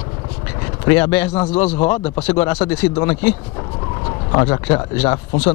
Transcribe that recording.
Freio ABS nas duas rodas pra segurar essa descidona aqui. Ó, já funcionou.